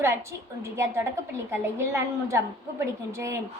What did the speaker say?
ஊராட்சி ஒன்றிய தொடக்கப்பள்ளி கலையில் நான் மூன்றாம் வகுப்பு படிக்கின்றேன்.